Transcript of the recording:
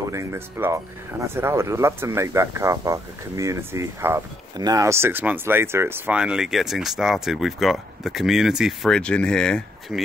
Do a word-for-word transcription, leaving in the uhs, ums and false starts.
Building this block, and I said I would love to make that car park a community hub. And now, six months later, it's finally getting started. We've got the community fridge in here.